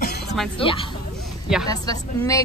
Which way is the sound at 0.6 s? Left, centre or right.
Centre.